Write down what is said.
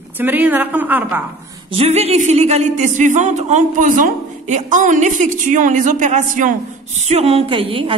تمرين رقم 4. Je vérifie l'égalité suivante en posant et en effectuant les opérations sur mon cahier.